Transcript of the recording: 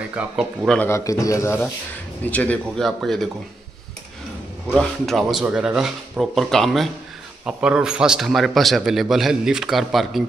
का आपका पूरा लगा के दिया जा रहा है। नीचे देखोगे आपका ये देखो पूरा ड्रावर्स वगैरह का प्रॉपर काम है। अपर और फर्स्ट हमारे पास अवेलेबल है। Lift car parking.